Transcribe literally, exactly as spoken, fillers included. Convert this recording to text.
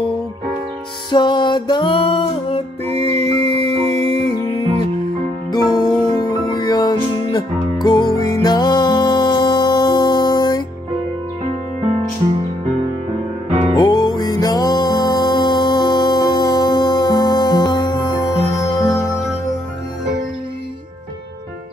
Sa dating duyan ko, inay. O inay.